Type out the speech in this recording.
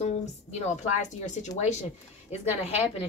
Assumes, you know, applies to your situation, is going to happen.